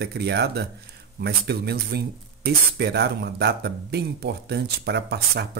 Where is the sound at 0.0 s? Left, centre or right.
Right.